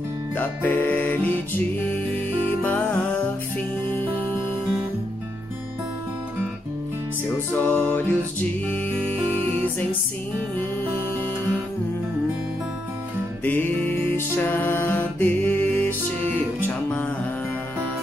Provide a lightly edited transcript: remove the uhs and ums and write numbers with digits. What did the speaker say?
Da pele de marfim, seus olhos dizem sim. Deixa, deixa eu te amar.